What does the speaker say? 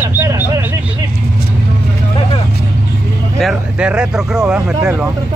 Espera, limpio, limpio. De retro creo, vas a meterlo.